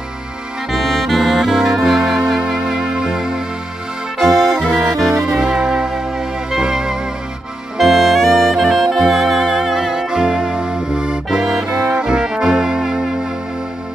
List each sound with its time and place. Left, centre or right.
0.7 s saxophone: centre
4.2 s saxophone: centre
5.1 s music: centre
7.7 s saxophone: centre; by 11.1 s right
11.2 s accordion: centre
11.9 s brass instrument: centre